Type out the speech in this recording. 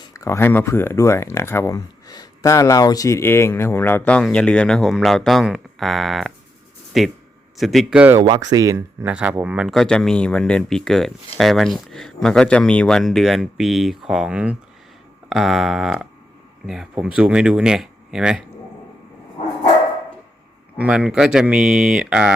เขาให้มาเผื่อด้วยนะครับผม ถ้าเราฉีดเองนะผมเราต้องอย่าลืมนะผมเราต้อง ติดสติกเกอร์วัคซีนนะครับผมมันก็จะมีวันเดือนปีเกิดไอ้มันก็จะมีวันเดือนปีของ เนี่ยผมซูมให้ดูเนี่ยเห็นไหม มันก็จะมี